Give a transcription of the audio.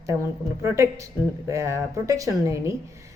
তেমন কোনো প্রোটেকশন নেয়নি।